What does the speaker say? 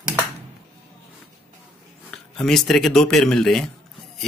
हमें इस तरह के दो पेयर मिल रहे हैं।